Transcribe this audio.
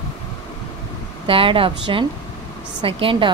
Third option, second.